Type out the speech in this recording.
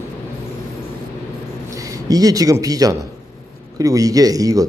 이게 지금 B잖아. 그리고 이게 A거든.